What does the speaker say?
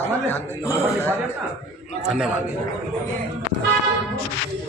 ध्यान देना पड़ता है। धन्यवाद।